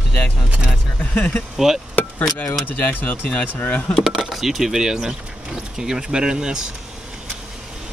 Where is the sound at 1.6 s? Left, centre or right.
Centre.